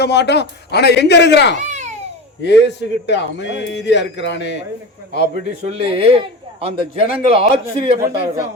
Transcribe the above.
மாட்டான். ஆனா எங்க இருக்கிறான்? இயேசு கிட்ட அமைதியா இருக்கிறானே அப்படி சொல்லி அந்த ஜனங்கள் ஆச்சரியப்பட்டார்கள்.